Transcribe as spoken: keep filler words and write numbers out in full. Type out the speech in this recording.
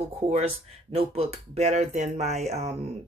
Kors notebook better than my um,